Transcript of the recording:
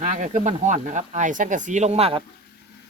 หาก็คือมันฮ้อนนะครับอายสังกะสีลงมากครับ